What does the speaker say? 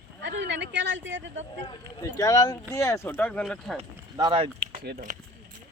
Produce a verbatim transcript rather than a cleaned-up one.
আর ওই নানে কেলাল দিয়ে দে দত্তে। এই কেলাল দিয়ে ছোট একজনের দাঁড়ায় খেয়ে দাও।